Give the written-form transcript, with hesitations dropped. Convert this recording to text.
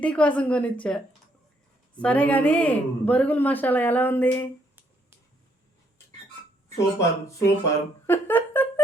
కోసం కొనిచ్చా. సరే కానీ బొరుగుల మసాలా ఎలా ఉంది? Super super.